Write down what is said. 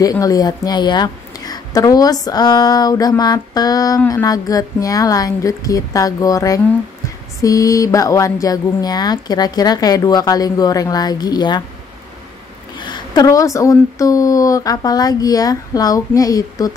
Ngelihatnya ya. Terus udah mateng nuggetnya, lanjut kita goreng si bakwan jagungnya, kira-kira kayak 2 kali goreng lagi ya. Terus untuk apa lagi ya, lauknya itu.